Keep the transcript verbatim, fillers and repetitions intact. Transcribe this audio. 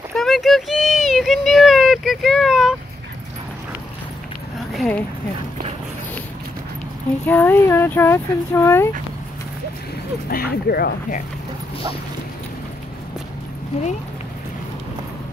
Come on, Cookie! You can do it! Good girl! Okay, here. Hey, Kelly, you wanna try for the toy? Girl, here. Ready?